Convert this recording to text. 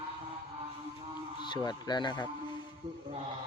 สวดแล้วนะครับ